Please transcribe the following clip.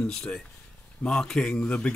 Wednesday, marking the